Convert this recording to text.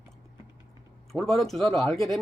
올바른 주자를 알게 되면.